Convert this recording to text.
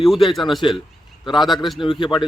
येऊ द्यायचा नसेल तर राधाकृष्ण विखे पाटील.